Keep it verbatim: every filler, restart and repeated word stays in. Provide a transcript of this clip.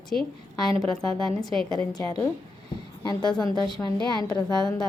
ఆయన ప్రసాదాన్ని స్వీకరించారు. ఎంతో సంతోషం అండి. ఆయన ప్రసాదం.